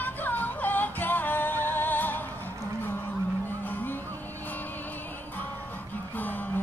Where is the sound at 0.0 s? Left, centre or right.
Left.